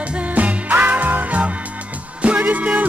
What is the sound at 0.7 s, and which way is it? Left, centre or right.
Music, right.